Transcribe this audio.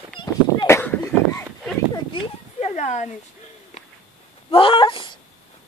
Nicht schlecht. Schlechter geht's ja gar nicht. Was?